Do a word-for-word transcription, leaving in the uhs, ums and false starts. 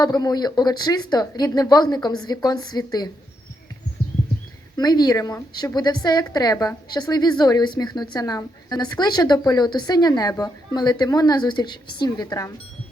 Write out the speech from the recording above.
По-доброму й урочисто рідним вогником з вікон світи. Ми віримо, що буде все як треба, щасливі зорі усміхнуться нам. Нас кличе до польоту синє небо, ми летимо назустріч всім вітрам.